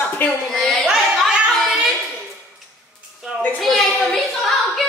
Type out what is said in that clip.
Stop playing with me, man. Wait, He ain't for me, so I don't give.